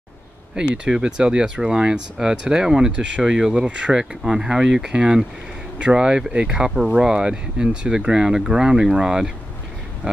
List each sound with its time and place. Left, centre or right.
0.8 s speech: centre